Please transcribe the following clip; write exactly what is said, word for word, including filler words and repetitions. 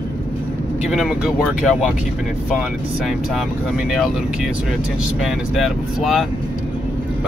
Giving them a good workout while keeping it fun at the same time, because I mean, they are little kids, so their attention span is that of a fly. But